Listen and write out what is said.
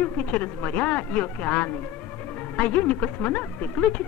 Через моря і океани. А юні космонавти кличуть.